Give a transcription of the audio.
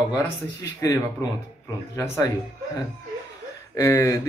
Agora se inscreva, pronto, pronto, já saiu.